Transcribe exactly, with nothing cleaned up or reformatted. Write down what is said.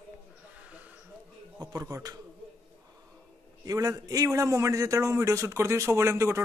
ଅପର cut. ଏଇଭଳିଆ ଏଇଭଳିଆ moment ଯେତେବେଳେ ମୁଁ ଭିଡ଼ିଓ ସୁଟ୍ କରିଥିବି, ସବୁବେଳେ ଏମିତି ଗୋଟେ।